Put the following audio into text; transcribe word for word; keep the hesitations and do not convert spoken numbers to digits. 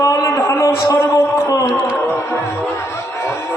জল ঢালো সর্বক্ষণ।